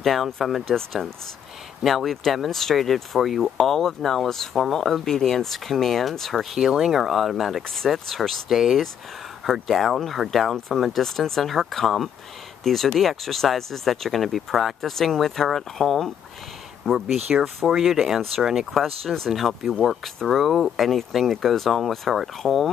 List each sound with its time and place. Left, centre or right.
0.0 s speech: centre
1.8 s speech: centre
6.6 s speech: centre